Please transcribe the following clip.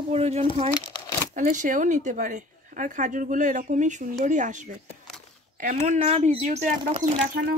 প্রয়োজন হয় তাহলে সেও নিতে পারে। আর খাজুরগুলো এরকমই সুন্দরই আসবে, এমন না ভিডিওতে একরকম দেখানো।